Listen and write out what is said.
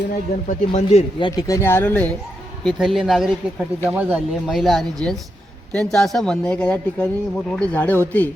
विनायक गणपती मंदिर या ठिकाणी आलेलो आहे. इथले नागरिक एकखटी जमा झाले, महिला आणि जेंट्स. त्यांचं असं म्हणणं आहे का या ठिकाणी मोठमोठी झाडे होती.